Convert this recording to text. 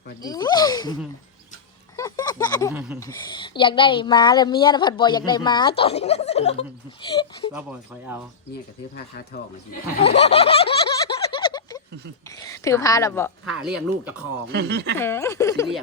สวัสดี อยากได้ม้าแล้วเมียนะผัดบอยอยากได้ม้าตอนนี้นะ เราบอกคอยเอา เมียก็ถือผ้าคาทองมาสิ ถือผ้าแล้วบ่ ผ้าเลี้ยงลูกเจ้าของสิเลี้ยง